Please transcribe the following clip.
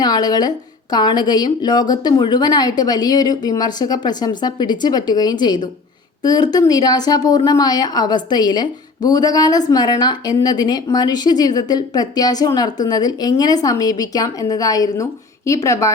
ആളുകൾ കാണുകയും ലോകത്ത് മുഴുവനായിട്ട് വലിയൊരു വിമർശക പ്രശംസ പിടിച്ചു പറ്റുകയും ചെയ്തു. തീർത്തും നിരാശാപൂർണമായ അവസ്ഥയിൽ ഭൂതകാല സ്മരണ എന്നതിനെ മനുഷ്യജീവിതത്തിൽ പ്രത്യാശ ഉണർത്തുന്നതിൽ എങ്ങനെ സമീപിക്കാം എന്നതായിരുന്നു ഈ.